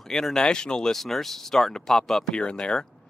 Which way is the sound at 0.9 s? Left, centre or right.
Centre.